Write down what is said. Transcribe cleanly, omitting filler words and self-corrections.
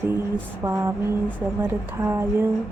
Shri Swami समर्थाय.